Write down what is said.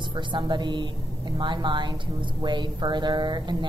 For somebody in my mind who was way further in